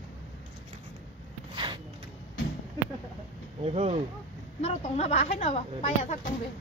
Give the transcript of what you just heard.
Norok tongna ba haino ba paya thak tongde.